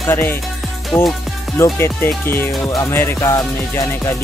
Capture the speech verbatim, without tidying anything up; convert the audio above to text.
करें। वो लोग कहते हैं कि अमेरिका में जाने का।